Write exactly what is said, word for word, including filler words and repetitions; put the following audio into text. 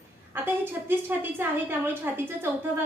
आता हे छत्तीस छातीचं आहे, त्यामुळे छातीचा चौथा भाग.